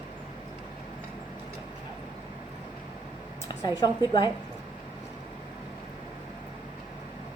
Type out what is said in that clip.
ใส่ช่องฟิตไว้